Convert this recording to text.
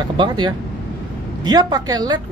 Cakep banget ya. Dia pakai LED.